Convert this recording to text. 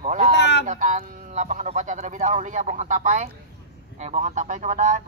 Bola meninggalkan lapangan upacara terlebih dahulu ya Bung Hantapai. Bung Hantapai kepada